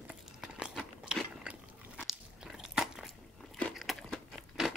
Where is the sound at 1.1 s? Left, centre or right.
Centre.